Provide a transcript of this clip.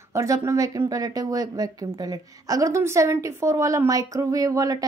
और जो अपना वैक्यूम टॉयलेट है वो एक वैक्यूम टॉयलेट। अगर तुम 74 वाला माइक्रोवेव वाला।